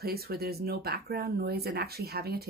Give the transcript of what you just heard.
Place where there's no background noise and actually having a